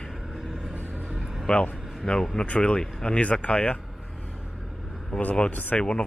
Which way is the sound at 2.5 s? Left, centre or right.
Left.